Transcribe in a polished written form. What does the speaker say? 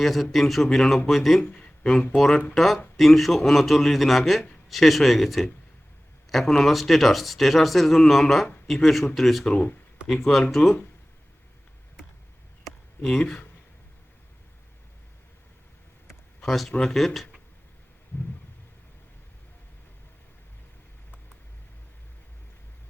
আছে 392 দিন এবং পরেরটা 339 দিন আগে শেষ হয়ে গেছে। এখন আমরা স্ট্যাটাসের জন্য আমরা ইফের সূত্র ইউজ করব। Equal to if first bracket।